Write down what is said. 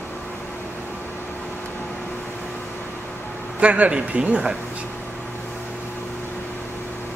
在那里平衡一下。